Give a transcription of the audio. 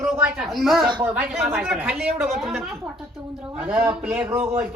रोग व्हायचा. आणि मग? माहिती का बायकोला? खाल्ले एवढं मात्र नक्की. पोटात तर उंदरं. अगं प्लेग रोग होईल.